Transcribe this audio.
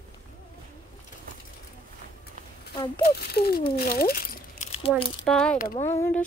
On this one by the water.